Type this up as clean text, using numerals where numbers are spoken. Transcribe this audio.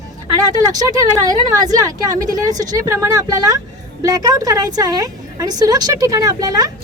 आणि आता लक्षात ठेवा, सायरन वाजला की आम्ही दिलेल्या सूचनेप्रमाणे आपल्याला ब्लॅकआउट करायचं आहे आणि सुरक्षित ठिकाणी आपल्याला.